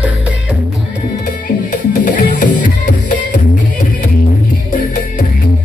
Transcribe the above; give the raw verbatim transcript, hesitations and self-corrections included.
(no speech)